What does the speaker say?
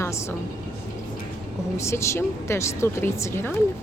М'ясом гусячим, теж 130 грамів.